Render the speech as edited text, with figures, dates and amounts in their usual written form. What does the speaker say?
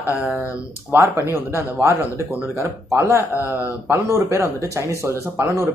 வார் பண்ணி வந்துட்டு அந்த வாரில் வந்துட்டு கொண்டு இருக்காரு. பல நூறு பேரை வந்துட்டு சைனீஸ் சோல்ஜர்ஸை பல நூறு.